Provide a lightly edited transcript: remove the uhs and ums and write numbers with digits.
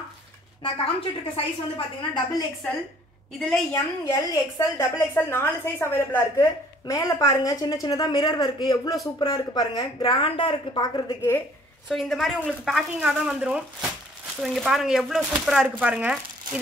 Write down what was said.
நான் காமிச்சிட்டு இருக்க சைஸ் வந்து பார்த்தீங்கன்னா XXL. இதில் M, L, XL, XXL 4 size அவைலபிளாக இருக்குது. மேலே பாருங்கள், சின்ன சின்னதாக மிரர் ஒர்க்கு எவ்வளோ சூப்பராக இருக்குது பாருங்கள். கிராண்டாக இருக்குது பார்க்குறதுக்கு. ஸோ இந்த மாதிரி உங்களுக்கு பேக்கிங்காக தான் வந்துடும். ஸோ இங்கே பாருங்கள் எவ்வளோ சூப்பராக இருக்குது பாருங்கள். இது.